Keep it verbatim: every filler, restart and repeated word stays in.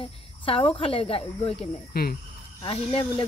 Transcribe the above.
চাহো খালে গৈ কেনে আহিলে বোলে।